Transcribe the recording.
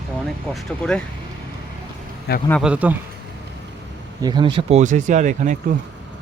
অনেক কষ্ট করে এখন আপাতত এখানে এসে পৌঁছেছি। আর এখানে একটু